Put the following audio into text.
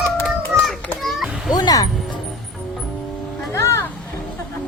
Una. Ano?